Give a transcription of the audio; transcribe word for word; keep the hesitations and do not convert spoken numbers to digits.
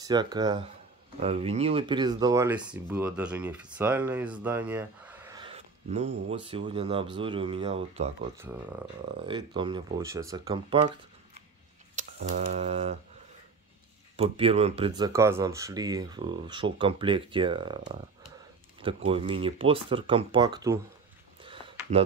Всякое. Винилы переиздавались, было даже неофициальное издание. Ну вот сегодня на обзоре у меня вот так вот. Это у меня получается компакт. По первым предзаказам шли, шел в комплекте такой мини-постер компакту. На